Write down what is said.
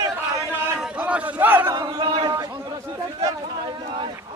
আমার সোনার বাংলায়। সন্ত্রাসীদের।